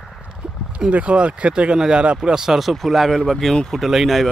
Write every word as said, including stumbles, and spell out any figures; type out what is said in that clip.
देखो खेते के नज़ारा, पूरा सरसों फुला गइल बा, गेहूं फुटल ही नहीं बा।